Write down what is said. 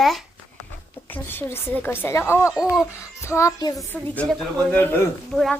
Bakın şurası size göstereyim ama o soğap yazısının içine koymayı bırak.